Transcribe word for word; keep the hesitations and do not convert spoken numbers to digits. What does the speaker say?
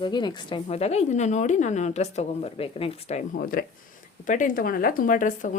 ಹಾಗಾಗಿ next time ಹೋದಾಗ ಇದನ್ನು ನೋಡಿ ನಾನು ಡ್ರೆಸ್ ತೊಗೊಂಬರ್ಬೇಕು. ನೆಕ್ಸ್ಟ್ ಟೈಮ್ ಹೋದರೆ. ದುಪ್ಪಟ್ಟೇನು ತೊಗೊಳಲ್ಲ, ತುಂಬ ಡ್ರೆಸ್ ತೊಗೊಂಡು.